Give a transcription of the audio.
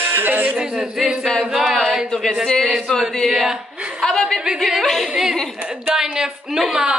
Ja, das ist Wahrheit, doch es ist vor dir. Aber bitte gib mir deine Nummer.